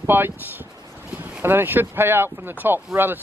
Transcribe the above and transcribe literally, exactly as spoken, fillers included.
Bites, and then it should pay out from the top relatively.